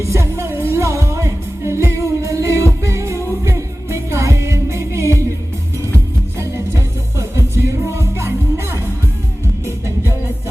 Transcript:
ฉันละลอยละลิ้วละลิ้วปิ้วปิ้วไม่ไกลไม่มีหยุด ฉันและเธอจะเปิดบัญชีร่วมกันนะ มีตั้งเยอะและ